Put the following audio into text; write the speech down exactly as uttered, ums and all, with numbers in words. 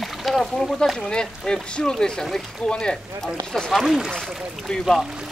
だからこの子たちもね、えー、釧路でしたらね、気候はね、あの実は寒いんです、冬場。